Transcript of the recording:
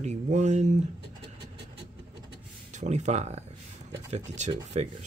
31, 25. Got 52 figures.